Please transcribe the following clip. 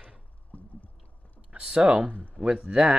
So, with that,